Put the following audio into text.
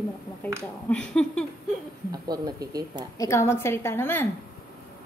Hindi mo ako makita. Oh. Ako ang nakikita. Ikaw magsalita naman.